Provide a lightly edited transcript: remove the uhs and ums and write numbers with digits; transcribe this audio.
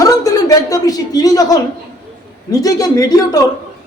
উদাহরণ দিলেন ব্যাসদেব ঋষি, তিনি যখন নিজেকে মেডিয়েটর